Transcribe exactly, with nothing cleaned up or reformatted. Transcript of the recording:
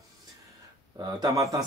Там.